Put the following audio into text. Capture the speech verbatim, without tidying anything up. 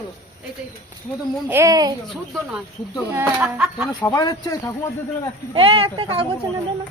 তোমাদের মন এ শুদ্ধ নয়। শুদ্ধ কেন সবাই হচ্ছে ঠাকুমার দিয়ে দিলাম এক কেজি। এ একটা কাগজ এনে দে না।